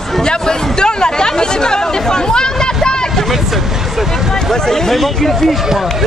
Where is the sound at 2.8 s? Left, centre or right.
Left.